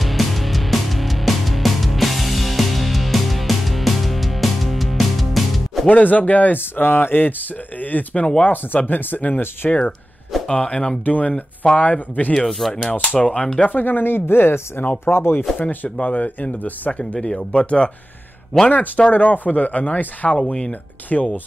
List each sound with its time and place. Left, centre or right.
0.0 s music: centre
5.9 s speech: left
6.6 s speech: left
7.8 s speech: left
9.6 s speech: left
11.1 s speech: left
12.4 s speech: centre
13.7 s speech: left
15.7 s speech: left
17.0 s speech: left
18.7 s speech: left